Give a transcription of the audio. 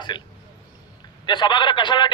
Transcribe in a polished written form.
असेल. ते सभागृह कशासाठी?